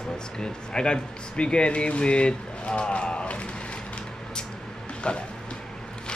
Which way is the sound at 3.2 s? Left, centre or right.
Left.